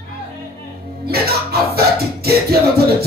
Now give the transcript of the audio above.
Maintenant, avec qui tu es en train de